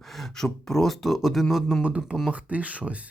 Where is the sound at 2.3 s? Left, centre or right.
Right.